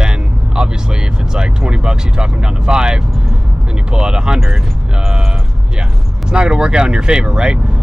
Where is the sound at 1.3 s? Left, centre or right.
Centre.